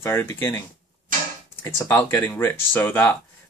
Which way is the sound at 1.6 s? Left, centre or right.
Left.